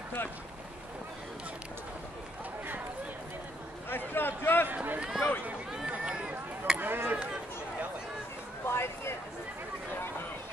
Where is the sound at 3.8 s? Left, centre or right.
Left.